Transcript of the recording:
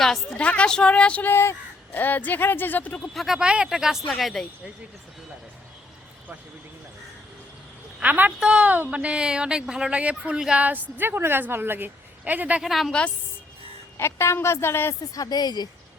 গাছ ঢাকা শহরে আসলে যেখানে যে যতটুকু ফাঁকা পায় একটা গাছ লাগাই দেয়। এই যে এটা সাথে লাগাইছে, পাশে বিল্ডিং লাগাইছে। আমার তো মানে অনেক ভালো লাগে ফুল গাছ, যে কোনো গাছ ভালো লাগে। এই যে দেখেন আম গাছ, একটা আম গাছ দাঁড়ায় আছে ছাদে, এই যে।